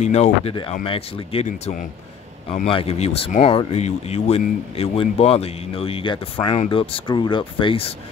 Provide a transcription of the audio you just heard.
Me know that I'm actually getting to him. I'm like, if you were smart, you wouldn't, it wouldn't bother you. You know, you got the frowned up, screwed up face.